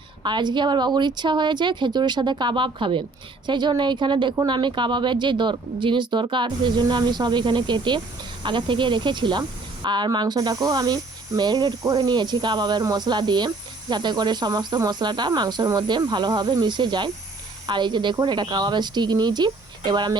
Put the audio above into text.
আর আজকে আবার বাবুর ইচ্ছা হয়েছে খেজুরের সাথে কাবাব খাবে, সেই জন্য এখানে দেখুন আমি কাবাবের যে জিনিস দরকার সেই জন্য আমি সব এখানে কেটে আগে থেকে রেখেছিলাম। আর মাংসটাকেও আমি ম্যারিনেট করে নিয়েছি কাবাবের মশলা দিয়ে, যাতে করে সমস্ত মশলাটা মাংসের মধ্যে ভালোভাবে মিশে যায়। আর এই যে দেখুন এটা কাবাবের স্টিক নিয়েছি। এবার আমি